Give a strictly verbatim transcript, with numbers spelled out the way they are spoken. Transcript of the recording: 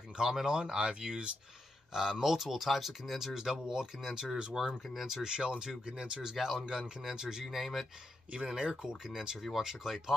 Can comment on. I've used uh, multiple types of condensers, double-walled condensers, worm condensers, shell and tube condensers, Gatling gun condensers, you name it, even an air-cooled condenser if you watch the clay pot.